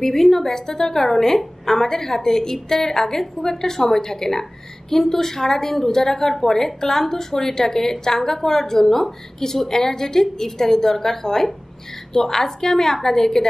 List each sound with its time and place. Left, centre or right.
0.0 s a woman's voice: centre